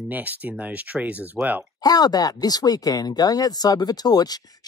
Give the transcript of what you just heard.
Nest in those trees as well. How about this weekend going outside with a torch,